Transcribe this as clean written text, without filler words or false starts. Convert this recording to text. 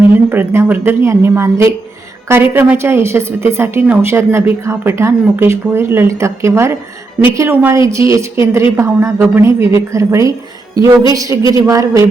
मिलिंद प्रज्ञावर्धन यांनी मानले. कार्यक्रमाच्या यशस्वीतेसाठी नौशाद नबी खा पठाण, मुकेश भोईर, ललित अक्केवार, निखिल उमाळे, जी. एच. केंद्रे, भावना गबणे, विवेक खरवळे, योगेश गिरीवार,